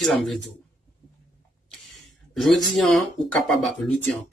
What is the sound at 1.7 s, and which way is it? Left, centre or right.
Speech, centre.